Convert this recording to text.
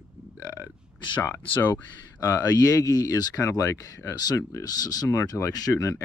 shot. So a Yagi is kind of like similar to like shooting an